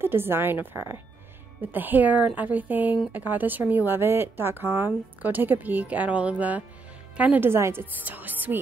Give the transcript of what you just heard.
The design of her with the hair and everything. I got this from uloveit.com. Go take a peek at all of the kind of designs. It's so sweet.